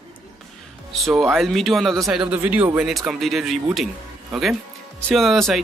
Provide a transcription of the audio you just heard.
So I'll meet you on the other side of the video when it's completed rebooting. Okay, see you on the other side.